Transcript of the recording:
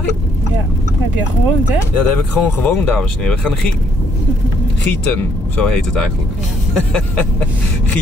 Ja, heb jij gewoond, hè? Ja, daar heb ik gewoon gewoond, dames en heren. We gaan gieten, zo heet het eigenlijk. Ja.